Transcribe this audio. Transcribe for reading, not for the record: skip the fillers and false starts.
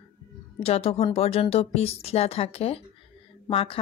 যতক্ষণ পর্যন্ত পিছলা থাকে মাখা।